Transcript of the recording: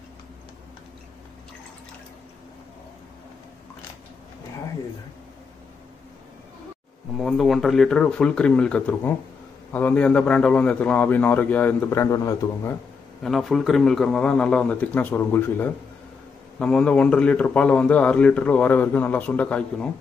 நம்ம வந்து 1.5 litre full cream milk எடுத்துருக்கோம். அது வந்து எந்த பிராண்டாலும் வந்து எடுத்துக்கலாம். ஆவின், ஆரோக்கியா, எந்த பிராண்ட் வேணாலும் எடுத்துக்கோங்க. ஏன்னா full cream milk இருந்தால் தான் நல்லா அந்த திக்னஸ் வரும் குல்ஃபியில். நம்ம வந்து 1.5 லிட்டர் பாலை வந்து 1/2 லிட்டர் வர வரைக்கும் நல்லா சுண்டை காய்க்கணும்.